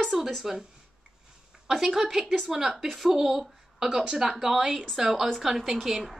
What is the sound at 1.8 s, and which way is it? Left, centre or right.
A woman's voice, centre.